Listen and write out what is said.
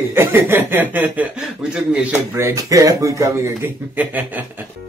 We're taking a short break. We're coming again.